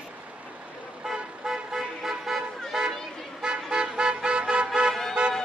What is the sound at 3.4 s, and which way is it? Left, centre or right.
Vehicle, right.